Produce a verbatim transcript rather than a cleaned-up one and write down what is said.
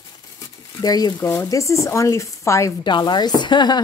There you go. This is only five dollars.